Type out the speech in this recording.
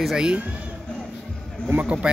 Aí. Vamos acompanhar.